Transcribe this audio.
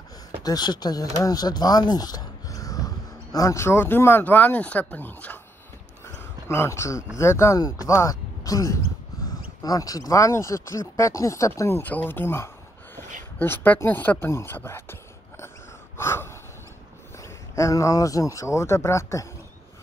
10., 11., 12. Znači, ovdje ima 12 stepenica. Znači, 1, 2, 3. Znači, 12, 3, 15 stepenica ovdje ima. Iz 15 stepenica, brate. Evo, nalazim se ovdje, brate.